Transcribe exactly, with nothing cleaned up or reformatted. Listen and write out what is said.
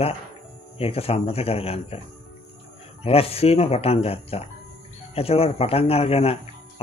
ඒක සම්මත කරගන්නට. රැස්වීම පටන් ගත්තා. එතකොට පටන් අරගෙන.